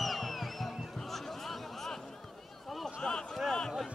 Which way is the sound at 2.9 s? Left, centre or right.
Left.